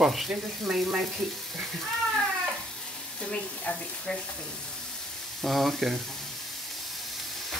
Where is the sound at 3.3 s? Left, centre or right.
Left.